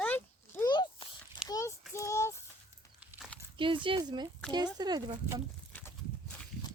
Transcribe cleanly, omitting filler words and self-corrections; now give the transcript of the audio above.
Biz gezeceğiz. Gezeceğiz mi? Gezdir hadi bakalım.